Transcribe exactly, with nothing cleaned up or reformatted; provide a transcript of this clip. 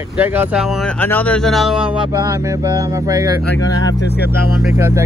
There goes that one. I know there's another one right behind me, but I'm afraid I'm gonna have to skip that one because I